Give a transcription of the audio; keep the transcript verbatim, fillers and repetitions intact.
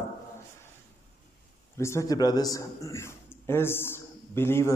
Respected brothers, as believers,